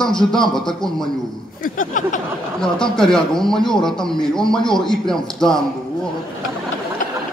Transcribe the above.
Там же дамба, так он маневр. Да, там коряга, он маневр, а там мель. Он маневр и прям в дамбу. Вот.